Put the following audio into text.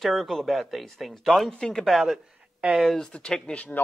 Hysterical about these things. Don't think about it as the technician.